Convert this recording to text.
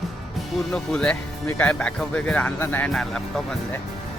पूर्ण फुल आहे. मी काय बॅकअप वगैरे आणला नाही ना, लॅपटॉप आणला आहे.